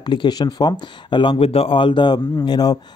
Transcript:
Application form along with all the.